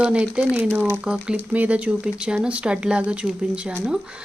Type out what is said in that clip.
అయితే నేను ఒక క్లిప్ మీద చూపించాను, స్టడ్ లాగా చూపించాను.